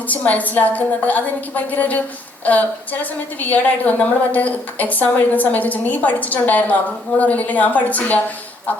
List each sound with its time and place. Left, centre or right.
0.1 s a woman's voice: left